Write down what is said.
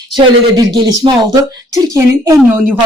Şöyle de bir gelişme oldu. Türkiye'nin en yoğun yuva